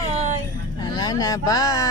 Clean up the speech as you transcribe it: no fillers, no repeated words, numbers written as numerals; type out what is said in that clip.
Wala na, bye.